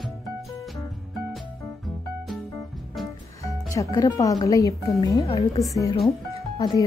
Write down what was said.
சர்க்கரை பாகில் எப்பவுமே அழுக்கு சேரும். அதை